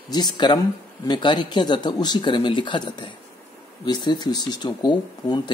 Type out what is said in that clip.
जिस क्रम में कार्य किया जाता है उसी क्रम में लिखा जाता है। विस्तृत विशिष्टों को पूर्णतः।